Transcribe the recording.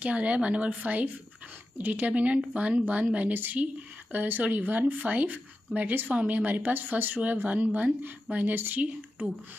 क्या आ रहा है 1/5 determinant 1 1 -3 sorry 1 5 matrix form में हमारे पास फर्स्ट रो है 1 1 -3 2।